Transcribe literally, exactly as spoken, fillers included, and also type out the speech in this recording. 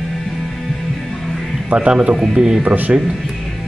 Πατάμε το κουμπί Proceed.